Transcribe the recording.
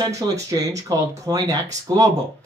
Central exchange called CoinEx Global.